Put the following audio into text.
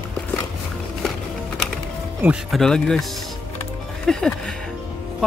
Wih, ada lagi guys.